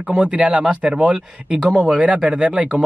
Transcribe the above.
Cómo tirar la Master Ball y cómo volver a perderla y cómo